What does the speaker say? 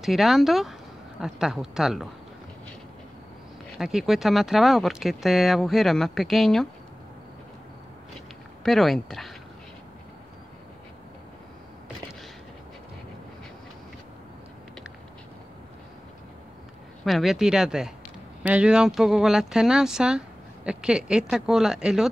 Tirando hasta ajustarlo. Aquí cuesta más trabajo porque este agujero es más pequeño, pero entra. Bueno, voy a tirar de... Me ayuda un poco con las tenazas. Es que esta cola, el